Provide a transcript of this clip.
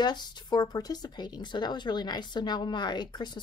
Just for participating. So that was really nice. So now my Christmas